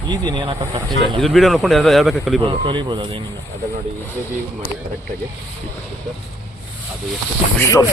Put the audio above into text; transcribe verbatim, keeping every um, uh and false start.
Easy, ಏನು ಹಾಕೋದು ಕಷ್ಟ ಇಲ್ಲ. ಇದು ವಿಡಿಯೋ ನೋಡ್ಕೊಂಡು ಯಾರು ಯಾರು ಬೇಕಾದ್ರೆ ಕಲಿಬೋದು. ಕಲಿಬೋದು, ಅದೇನಿಲ್ಲ. ಅದ್ರಲ್ಲಿ ನೋಡಿ, ಇದು ಮಾಡಿ ಕರೆಕ್ಟಾಗಿ ಅದು ಎಷ್ಟು.